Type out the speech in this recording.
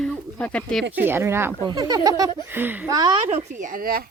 พากันเจ็บเขียดพี่น้องพู ป้าโถเขียดเลย